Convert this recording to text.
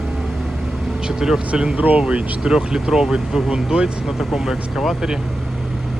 Чотирьохциліндровий, 4-літровий двигун Deutz на такому екскаваторі.